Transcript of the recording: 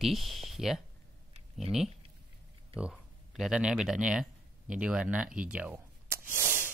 Ya. Ini tuh kelihatan ya bedanya ya. Jadi warna hijau.